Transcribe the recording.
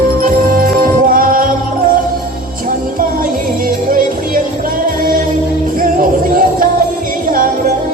ความรักฉันไม่เคยเปลี่ยนแปลงถึงเสียใจอย่างแรง